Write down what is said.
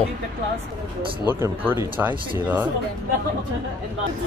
It's looking pretty tasty though.